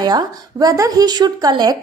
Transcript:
Whether he should collect.